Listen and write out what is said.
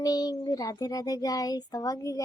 Morning, Radhe Radhe guys. તો વાગી.